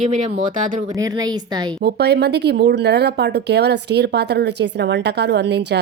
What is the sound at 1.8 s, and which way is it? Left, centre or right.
Speech, right.